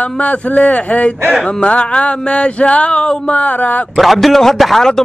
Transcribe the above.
Masleexayd mamaaca meesha ow mara. War Cabdullow, hadda xaaladdu.